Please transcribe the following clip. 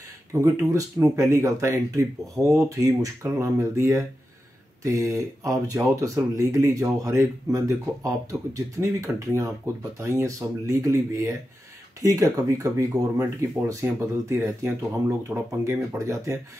क्योंकि टूरिस्ट ਨੂੰ ਪਹਿਲੀ ਗੱਲ ਤਾਂ एंट्री बहुत ही मुश्किल ਨਾਲ मिलती है। तो आप जाओ तो सिर्फ लीगली जाओ। हर एक मैं देखो, आप तो जितनी भी कंट्रियां आपको बताई हैं, सब लीगली वे है, ठीक है। कभी कभी गवर्नमेंट की पॉलिसियां बदलती रहती हैं तो हम लोग थोड़ा पंगे में पड़ जाते हैं।